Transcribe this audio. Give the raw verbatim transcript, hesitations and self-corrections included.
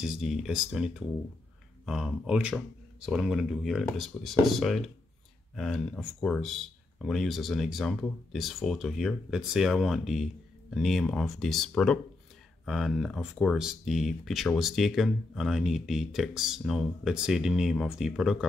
This is the S twenty-two um, Ultra. So what I'm gonna do here, let me just put this aside, and of course I'm gonna use as an example this photo here. Let's say I want the name of this product, and of course the picture was taken and I need the text. Now let's say the name of the product.